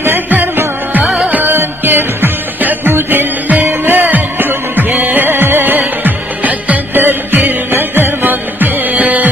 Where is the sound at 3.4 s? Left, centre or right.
Right.